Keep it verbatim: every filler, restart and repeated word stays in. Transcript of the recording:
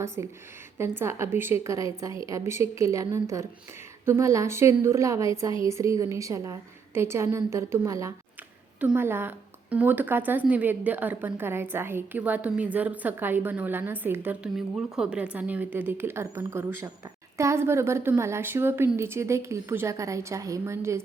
असेल त्यांचा अभिषेक करायचा आहे. अभिषेक केल्यानंतर तुम्हाला शेंदूर लावायचा आहे श्री गणेशाला. त्याच्यानंतर तुम्हाला तुम्हाला मोदकाचाच नैवेद्य अर्पण करायचा आहे किंवा तुम्ही जर सकाळी बनवला नसेल तर तुम्ही गुळ खोबऱ्याचा नैवेद्य देखील अर्पण करू शकता. त्याचबरोबर तुम्हाला शिवपिंडीची देखील पूजा करायची आहे. म्हणजेच.